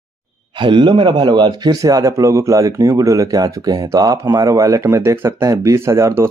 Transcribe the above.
Hello मेरा भाई लोग, आज फिर से आज आप लोगों के लिए एक न्यू वीडियो लेके आ चुके हैं। तो आप हमारे वॉलेट में देख सकते हैं 20,200।